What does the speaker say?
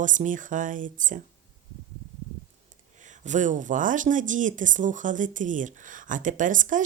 Посміхається. Ви уважно, діти, слухали твір, а тепер скажіть.